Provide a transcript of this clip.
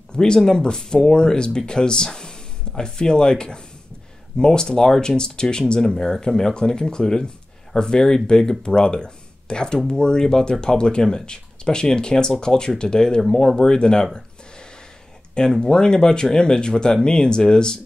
Reason number four is because I feel like most large institutions in America, Mayo Clinic included, are very big brother. They have to worry about their public image, especially in cancel culture today. They're more worried than ever. And worrying about your image, what that means is